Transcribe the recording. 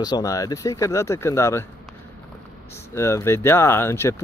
Persoana aia. De fiecare dată când ar vedea început.